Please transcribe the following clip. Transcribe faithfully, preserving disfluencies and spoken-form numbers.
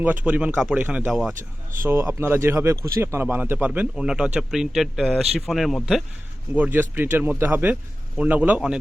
গজ পরিমাণ কাপড় এখানে দেওয়া আছে। সো আপনারা যেভাবে খুশি আপনারা বানাতে পারবেন। ওড়নাটা হচ্ছে প্রিন্টেড শিফনের মধ্যে, গর্জিয়াস প্রিন্টের মধ্যে হবে। ওড়নাগুলো অনেক।